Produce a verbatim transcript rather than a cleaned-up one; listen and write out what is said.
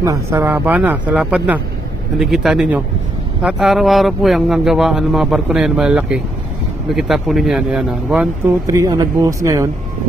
Na, sa haba na, sa lapad na. Nakikita ninyo. At araw-araw po yung ang gawaan ng mga barko na yan, malalaki. Nakita po ninyo yan. Ayan, one, two, three ang nagbuhos ngayon.